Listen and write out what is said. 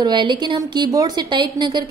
करवाए, लेकिन हम कीबोर्ड से टाइप न करके।